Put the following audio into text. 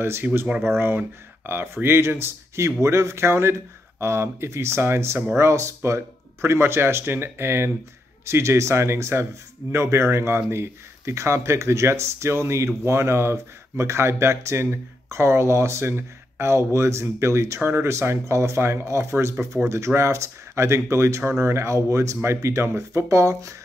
He was one of our own free agents. He would have counted if he signed somewhere else, but pretty much Ashton and CJ signings have no bearing on the comp pick. The Jets still need one of Mekhi Becton, Carl Lawson, Al Woods, and Billy Turner to sign qualifying offers before the draft. I think Billy Turner and Al Woods might be done with football.